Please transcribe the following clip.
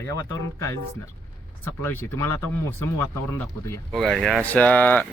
या वातावरण काय दिसणार, सपला विषय. तुम्हाला आता मोसम वातावरण दाखवतो या. बघा, ह्या अशा.